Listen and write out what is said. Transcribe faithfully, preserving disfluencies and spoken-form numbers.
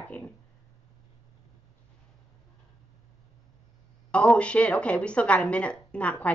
Oh shit, okay, we still got a minute, not quite.